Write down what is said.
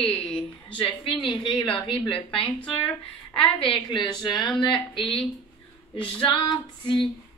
Et je finirai l'horrible peinture avec le jeune et gentil.